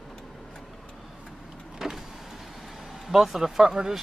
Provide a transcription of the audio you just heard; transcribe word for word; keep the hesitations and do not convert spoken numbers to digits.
Both of the front windows.